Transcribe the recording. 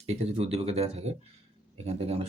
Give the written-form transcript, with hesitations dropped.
এটা যদি উদ্দীপকে দেওয়া থাকে, এখান থেকে আমরা।